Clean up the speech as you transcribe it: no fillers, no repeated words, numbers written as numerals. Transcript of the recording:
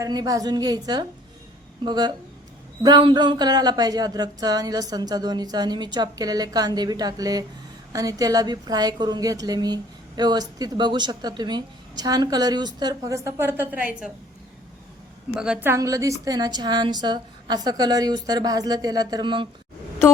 आणि भाजून घ्यायचं. बघा, brown brown colour आला पाहिजे अद्रकचा आणि लसणचा दोन्हीचा. आणि मी चॉप केलेले कांदे बी टाकले आणि त्याला बी फ्राय करून घेतले मी व्यवस्थित. बघू शकता तुम्ही, छान कलर यूज तर फक्त परतत राहायचं. बघा, चांगलं दिसतंय ना छानसं. असं कलर यूज तर भाजलं त्याला तर मग तो.